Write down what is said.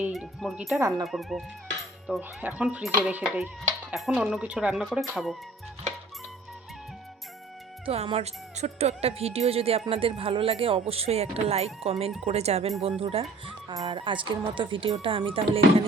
এই মুরগিটা রান্না করব। তো এখন ফ্রিজে রেখে দেই, এখন অন্য কিছু রান্না করে খাবো। তো আমার ছোট্ট একটা ভিডিও যদি আপনাদের ভালো লাগে অবশ্যই একটা লাইক কমেন্ট করে যাবেন বন্ধুরা। আর আজকের মতো ভিডিওটা আমি তাহলে এখানে।